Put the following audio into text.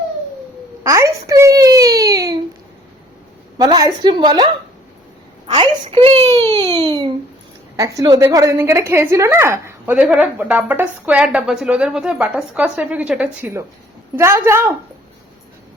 Ice cream বলো, ice cream বলো, ice cream. Actually ওদের ঘরে যেদিনকে খেয়েছিল না, ওদের ঘরে ডাব্বাটা স্কোয়ার ডাব্বা ছিল, ওদের বোধহয় বাটারস্কচ টাইপের কিছু একটা ছিল। যাও যাও।